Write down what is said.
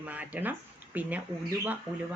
മാറ്റണം. പിന്നെ ഉലുവ.